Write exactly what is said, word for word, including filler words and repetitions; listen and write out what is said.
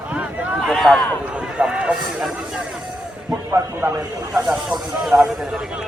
মুক্তিযোদ্ধা Shafiqul Islam trophy football tournament দুই হাজার চব্বিশের আজকের।